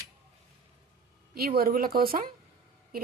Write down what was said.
ఈ ఒరుగుల కోసం.